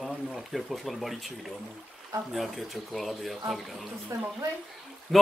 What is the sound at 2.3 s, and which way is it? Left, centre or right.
Speech, centre.